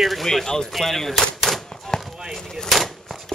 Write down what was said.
Wait, I was planning on.